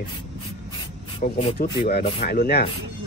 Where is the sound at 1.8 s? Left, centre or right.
Left.